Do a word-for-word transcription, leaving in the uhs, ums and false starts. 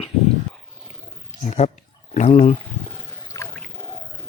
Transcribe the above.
นะครับหลังหนึ่ง